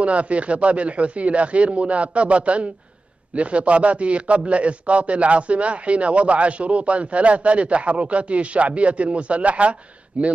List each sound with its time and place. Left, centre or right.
0.0 s a man's voice: right